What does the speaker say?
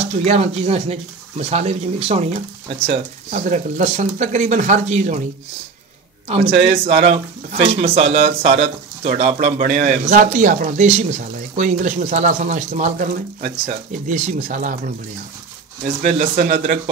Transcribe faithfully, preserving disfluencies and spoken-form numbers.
तो ग्यारह चीज़ां इसने मसाले विच मिक्स होनियां। अच्छा। अदरक, लहसुन, तकरीबन हर चीज़ होनी। अच्छा, ये सारा फिश मसाला सारा थोड़ा अपना बनया है? ज़ाती अपना देसी मसाला है, कोई इंग्लिश मसाला असां ना इस्तेमाल करना। अच्छा। ये देसी मसाला अपना बनया। इसमें लहसुन, अदरक।